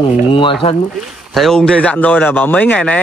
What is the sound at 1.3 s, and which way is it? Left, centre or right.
Speech, centre.